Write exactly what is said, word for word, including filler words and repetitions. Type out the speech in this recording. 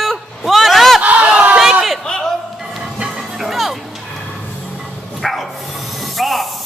One, up! Take it! Go! Ow. Ah.